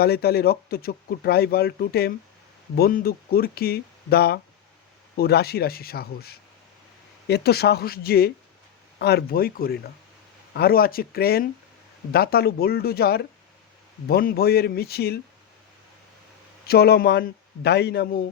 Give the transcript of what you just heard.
তালে তালে রক্তচক্ষু, tribal totem, বন্দুক, কুরকি, দা ও রাশি রাশি সাহস। এত সাহস যে আর ভয় করে না। আরও আছে ক্রেন, দাঁতালো বুলডোজার, বনভয়ের মিছিল, চলমান ডাইনামো।